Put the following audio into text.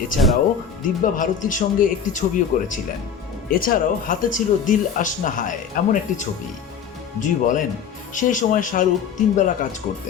এছাড়াও দিব্যা ভারতীর সঙ্গে একটি ছবিও করেছিলেন। এছাড়াও হাতে ছিল দিল আশনা হায় এমন একটি ছবি। জুই বলেন, সেই সময় শাহরুখ তিন বেলা কাজ করতেন।